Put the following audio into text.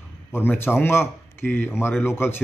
और मैं चाहूँगा कि हमारे लोकल।